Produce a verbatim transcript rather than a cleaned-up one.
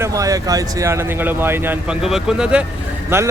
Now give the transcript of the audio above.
കാഴ്ചയാണ് നിങ്ങളുമായി ഞാൻ പങ്കുവെക്കുന്നത്. നല്ല.